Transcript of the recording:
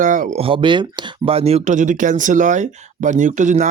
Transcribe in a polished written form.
হবে বা নিয়োগটা যদি ক্যান্সেল হয় বা নিয়োগটা যদি না।